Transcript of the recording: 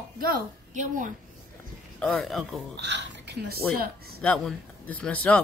Go. Get one. Alright, I'll go. That kinda Wait, sucks. That one just messed up.